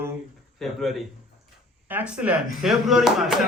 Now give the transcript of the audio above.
February. Excellent, February mass.